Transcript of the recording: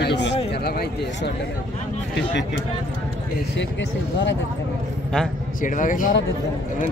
त्याला माहिती आहे, सोडलं नाही. शेट कसे जोरात आहेत का? हा. शेट बघा. जोरात आहेत का? मग.